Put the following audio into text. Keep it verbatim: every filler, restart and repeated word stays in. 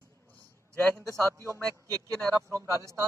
जय हिंद साथियों, मैं के के नेहरा फ्रॉम राजस्थान।